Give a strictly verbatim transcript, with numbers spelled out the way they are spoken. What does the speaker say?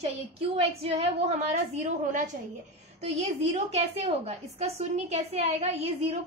चाहिए, Q x जो है वो हमारा जीरो होना चाहिए। तो ये जीरो कैसे होगा, इसका शून्य कैसे आएगा, ये जीरो।